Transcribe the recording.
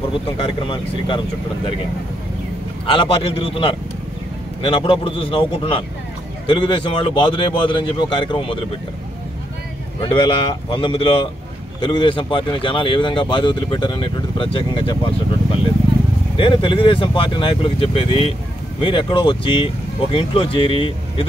ప్రభుత్వం కార్యక్రమానికి శ్రీకారం చుట్టడం జరిగింది. చాలా పార్టీలు తిరుగుతున్నారు. నేను అప్పుడప్పుడు చూసి నవ్వుకుంటున్నాను. తెలుగుదేశం వాళ్ళు బాదుడే బాదులు అని చెప్పి ఒక కార్యక్రమం మొదలుపెట్టారు. 2019లో తెలుగుదేశం పార్టీని జనాలు ఏ విధంగా బాధ వదిలిపెట్టారనేటువంటిది ప్రత్యేకంగా చెప్పాల్సినటువంటి పని లేదు. నేను తెలుగుదేశం పార్టీ నాయకులకు చెప్పేది, మీరు ఎక్కడో వచ్చి ఒక ఇంట్లో చేరి